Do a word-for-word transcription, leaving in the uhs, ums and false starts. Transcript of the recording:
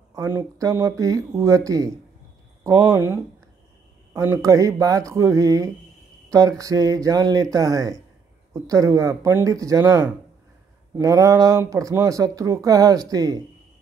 अनुक्तमपि ऊहति? कौन अनकही बात को भी तर्क से जान लेता है? उत्तर हुआ, पंडित जना। नराणाम प्रथम शत्रु कः अस्ति?